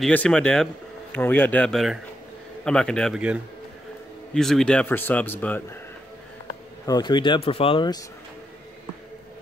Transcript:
Do you guys see my dab? Oh, we got dab better. I'm not gonna dab again. Usually we dab for subs, but... Oh, can we dab for followers?